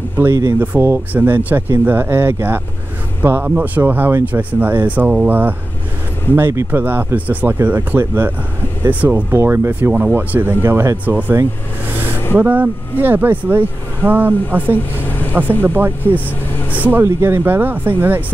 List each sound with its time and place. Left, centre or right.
0.2 s speech: right
6.3 s speech: right
11.1 s speech: right
12.4 s speech: right